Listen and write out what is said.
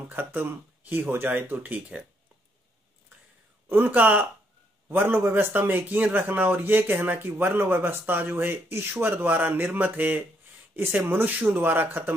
खत्म ही हो जाए तो ठीक है। उनका वर्ण व्यवस्था में यकीन रखना और ये कहना कि वर्ण व्यवस्था जो है ईश्वर द्वारा निर्मित है, इसे मनुष्यों द्वारा खत्म।